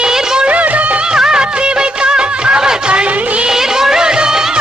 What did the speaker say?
முழுதும் மாற்றி வைத்தார். அவர் கண்ணீர் முழுதும்.